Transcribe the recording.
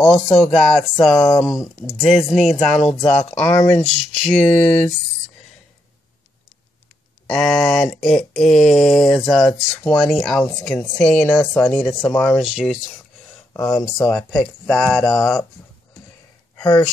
Also got some Disney Donald Duck orange juice. And it is a 20-ounce container, so I needed some orange juice. So I picked that up.